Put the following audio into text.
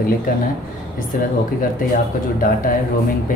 Click करना है। इस तरह ओके करते ही आपका जो डाटा है रोमिंग पे।